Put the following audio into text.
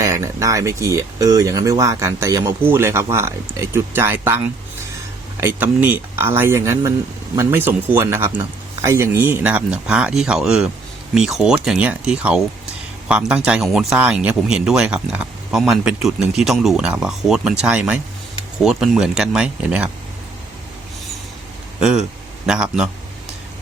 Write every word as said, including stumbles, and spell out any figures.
กเนี่ยได้ไม่กี่เอออย่างนั้นไม่ว่ากันแต่อย่ามาพูดเลยครับว่าไอ้จุดจ่ายตังค์ ไอ้ตำหนิอะไรอย่างนั้นมันมันไม่สมควรนะครับเนาะไอ้อย่างนี้นะครับเนาะพระที่เขาเออ มีโค้ดอย่างเงี้ยที่เขา ความตั้งใจของคนสร้างอย่างเงี้ยผมเห็นด้วยครับนะครับ เพราะมันเป็นจุดหนึ่งที่ต้องดูนะครับว่าโค้ดมันใช่ไหมโค้ดมันเหมือนกันไหมเห็นไหมครับ เออนะครับเนาะ